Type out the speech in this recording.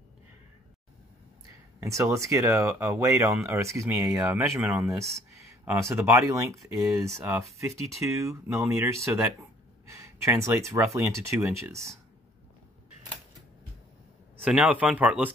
And so let's get a weight on, or excuse me, a measurement on this. So the body length is 52 millimeters, so that translates roughly into 2 inches. So now the fun part, let's